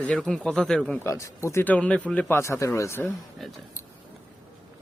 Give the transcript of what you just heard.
যেরকম কথা সেরকম কাজ। প্রতিটা ওড়নাই ফুললি 5 হাতের রয়েছে। এই যে।